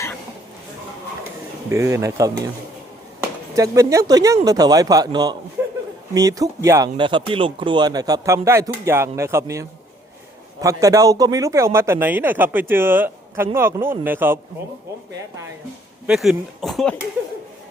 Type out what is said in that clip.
เด้อนะครับเนี่ย จากเป็นยังตัวยังนะถวายพระเนาะ มีทุกอย่างนะครับที่โรงครัวนะครับทำได้ทุกอย่างนะครับนี่ ผักกระเดาก็ไม่รู้ไปเอามาแต่ไหนนะครับ ไปเจอข้างนอกนู่นนะครับ ผมแปะตายครับ ไปขึ้นโอ้ย